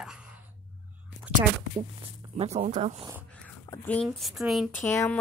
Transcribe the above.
Which I, oops, my phone fell. A green screen camera.